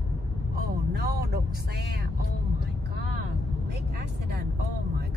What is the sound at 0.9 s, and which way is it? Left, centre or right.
Speech, right.